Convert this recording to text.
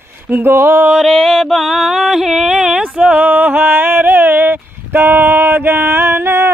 गोरे बाहें सोहरे कागन।